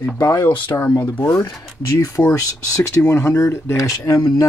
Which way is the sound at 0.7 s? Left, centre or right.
Left.